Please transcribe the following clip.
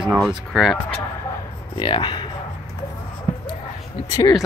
And all this crap. Yeah. Interior's